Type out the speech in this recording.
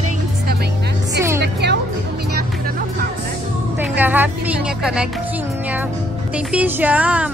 Também, né? Sim. Esse daqui é o miniatura normal, né? Tem garrafinha, canequinha. Tem pijama.